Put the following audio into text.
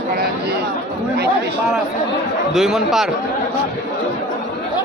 2 মণ পার।